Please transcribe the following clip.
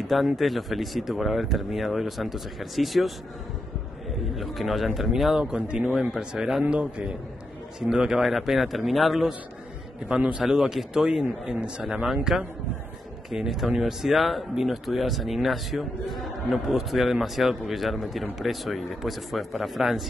Visitantes, los felicito por haber terminado hoy los santos ejercicios. Los que no hayan terminado, continúen perseverando, que sin duda que vale la pena terminarlos. Les mando un saludo, aquí estoy en Salamanca, que en esta universidad vino a estudiar San Ignacio. No pudo estudiar demasiado porque ya lo metieron preso y después se fue para Francia.